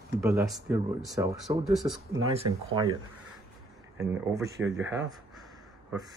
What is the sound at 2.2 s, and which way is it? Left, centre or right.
Speech, right.